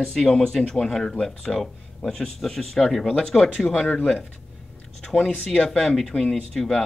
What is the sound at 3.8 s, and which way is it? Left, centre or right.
Speech, left.